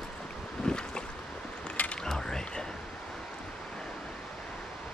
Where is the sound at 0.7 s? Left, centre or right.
Left.